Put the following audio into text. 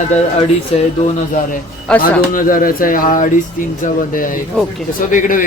2.5 आहे, 2000 आहे. हा 2000चा आहे, हा 2.5-3चा मध्ये आहे. तसं वेगळं.